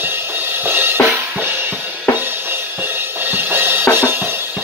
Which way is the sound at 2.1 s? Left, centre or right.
Right.